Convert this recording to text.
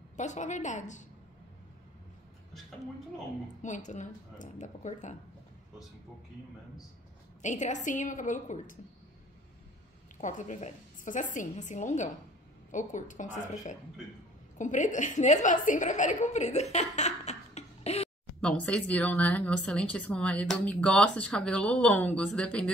Pode falar a verdade. Acho que tá muito longo. Muito, né? É. Dá pra cortar. Se fosse um pouquinho menos. Entre assim e meu cabelo curto. Qual que você prefere? Se fosse assim, assim, longão. Ou curto, como vocês preferem? Comprido. Comprido? Mesmo assim, prefere comprido. Bom, vocês viram, né? Meu excelentíssimo marido me gosta de cabelo longo. Se depender